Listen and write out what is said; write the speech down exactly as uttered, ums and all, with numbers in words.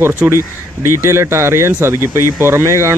കുറച്ചുകൂടി ഡീറ്റെയിൽ ആയിട്ട് അറിയാൻ സാധിക്കും. ഇപ്പോൾ ഈ പുറമേ കാണുന്ന